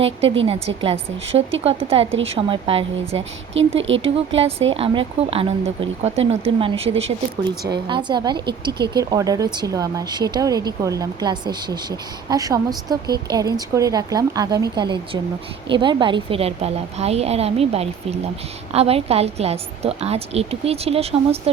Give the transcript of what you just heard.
একটা দিন আছে ক্লাসে। সত্যি কত তাড়াতাড়ি সময় পার হয়ে যায়, কিন্তু এটুকু ক্লাসে আমরা খুব আনন্দ করি, কত নতুন মানুষদের সাথে পরিচয় হয়। আজ আবার একটি কেকের অর্ডারও ছিল আমার, সেটাও রেডি করলাম ক্লাসের শেষে। আর সমস্ত কেক অ্যারেঞ্জ করে রাখলাম আগামীকালের জন্য। এবার বাড়ি ফেরার পালা, ভাই আর আমি বাড়ি ফিরলাম, আবার কাল ক্লাস। তো আজ এটুকুই ছিল সমস্ত।